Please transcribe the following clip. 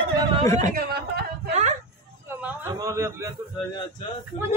Nggak mau, nggak mau. Hah? Nggak mau. Mau lihat-lihat kudanya aja dulu.